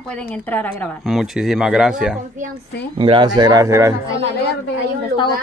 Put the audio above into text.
Pueden entrar a grabar. Muchísimas gracias. Sí. Gracias, gracias, gracias. Hay un lugar.